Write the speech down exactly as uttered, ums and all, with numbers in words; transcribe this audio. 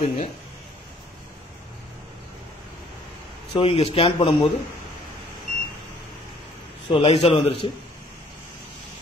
So இங்கே scan பண்ணும்போது so Lysol வந்துருச்சு.